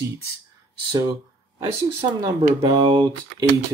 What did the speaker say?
So I think some number about 8.